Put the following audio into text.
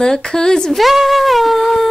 Look who's back!